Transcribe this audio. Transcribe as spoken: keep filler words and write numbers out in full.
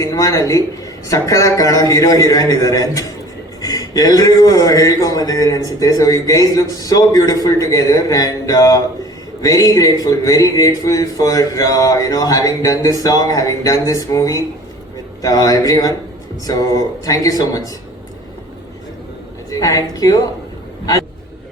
ಸಿನಿಮಾನಲ್ಲಿ ಸಕ್ಕದಾಗಿ ಕಾಣೋ hero heroine ಇದ್ದಾರೆ ಅಂತ ಎಲ್ರಿಗೂ ಹೇಳ್ಕೊಂಡ್ ಬಂದಿದ್ದೀನಿ ಅನ್ಸುತ್ತೆ. So you guys look so beautiful together and very grateful, very grateful for you know having done this song, having done this movie with everyone. So thank you so much. Thank you.